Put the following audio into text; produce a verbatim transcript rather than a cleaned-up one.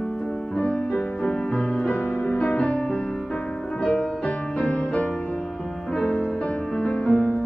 (no speech)